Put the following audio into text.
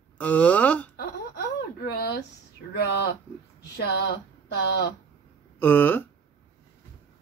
Ờ. R R S T. Ờ.